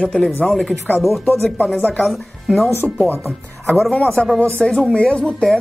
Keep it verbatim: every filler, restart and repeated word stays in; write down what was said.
Televisão, liquidificador, todos os equipamentos da casa não suportam. Agora eu vou mostrar para vocês o mesmo teste.